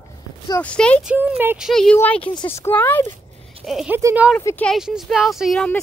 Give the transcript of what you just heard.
So stay tuned, make sure you like and subscribe. Hit the notifications bell so you don't miss.